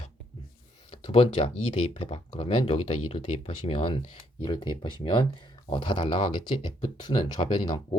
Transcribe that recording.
두 번째 2 대입해봐. 그러면 여기다 2를 대입하시면 다 날라가겠지? F2는 좌변이 남고.